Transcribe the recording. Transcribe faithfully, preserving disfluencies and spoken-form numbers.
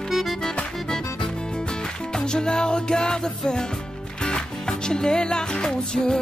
Quand je la regarde faire, j'ai les larmes aux yeux.